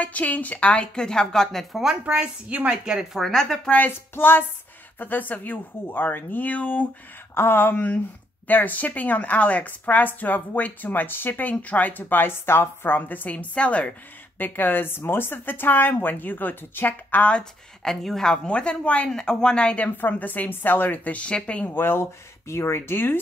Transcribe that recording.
Change, I could have gotten it for one price, you might get it for another price. Plus, for those of you who are new, there's shipping on AliExpress. To avoid too much shipping, try to buy stuff from the same seller, because most of the time when you go to check out and you have more than one item from the same seller, the shipping will be reduced.